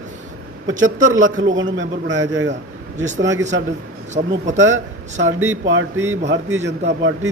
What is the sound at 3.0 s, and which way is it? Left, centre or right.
Speech, right.